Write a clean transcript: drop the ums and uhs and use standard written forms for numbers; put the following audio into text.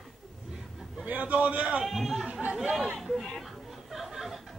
Kom igen, Daniel!